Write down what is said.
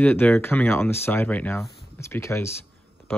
They're coming out on the side right now. It's because the